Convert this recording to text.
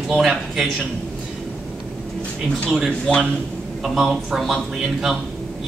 Loan application included one amount for a monthly income.